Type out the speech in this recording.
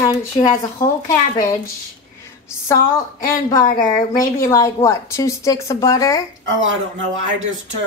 And she has a whole cabbage, salt and butter, maybe like what, 2 sticks of butter? Oh, I don't know. I just took.